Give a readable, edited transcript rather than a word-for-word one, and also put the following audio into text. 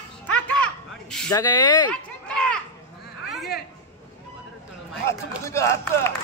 ಜಾಗ.